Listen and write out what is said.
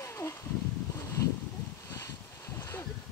That's good.